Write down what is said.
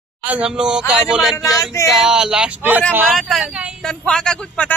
आज हम लोगों का वॉलंटियरिंग का लास्ट डे था। और हमारा तनख्वाह का कुछ पता।